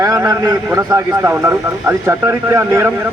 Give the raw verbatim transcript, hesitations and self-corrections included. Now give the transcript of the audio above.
ప్రయాణాన్ని కొనసాగిస్తా ఉన్నారు. అది చట్టరీత్యా నేరం.